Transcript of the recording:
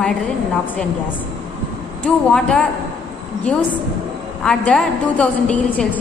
Hydrogen and oxygen gas. To water gives at the 2000 degree Celsius.